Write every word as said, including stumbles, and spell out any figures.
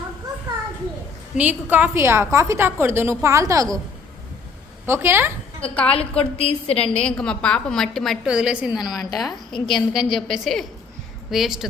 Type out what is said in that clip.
నీకు కాఫీయా? కాఫీ తాగకూడదు, నువ్వు పాలు తాగు, ఓకేనా? కాలుకి కూడా తీసిరండి. ఇంకా మా పాప మట్టి మట్టి వదిలేసింది అనమాట, ఇంకెందుకని చెప్పేసి వేస్ట్.